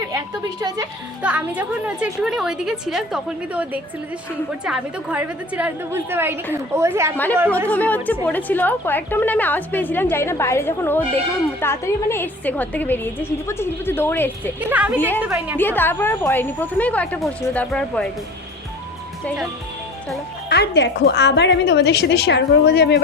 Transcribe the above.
এত বৃষ্টি হয়েছে। তো আমি যখন হচ্ছে একটুখানি ওইদিকে ছিলাম তখন কিন্তু ও দেখছিল যে শিল পড়ছে। আমি তো ঘরের ভেতর ছিলাম, আমি তো বুঝতে পারিনি। ও বলছে এত মানে প্রথমে বড় বড় শিল হচ্ছে পড়েছিল কয়েকটা, মানে আমি আওয়াজ পেয়েছিলাম, জানি না বাইরে যখন ও দেখো তাড়াতাড়ি মানে এসছে ঘর থেকে বেরিয়েছে, শিল পড়ছে শিল পড়ছে দৌড়ে এসছে, কিন্তু আমি দেখতে পাইনি। দিয়ে তারপর আর পড়েনি। প্রথমেই কয়েকটা পড়ছিল, তারপর আর পড়েনি। যাই হোক, চলো। আর দেখো আবার আমি তোমাদের সাথে শেয়ার করবো যে আমি।